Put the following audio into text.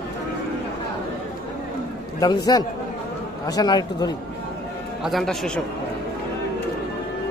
দাম দিচ্ছেন? আসেন আর একটু ধরি, আজানটা শেষ হোক।